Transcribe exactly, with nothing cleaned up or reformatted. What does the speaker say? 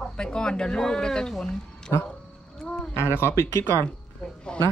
ไปก่อนเดี๋ยวลูกเดี๋ยวจะชน เนาะ อ่ะเดี๋ยวขอปิดคลิปก่อน นะ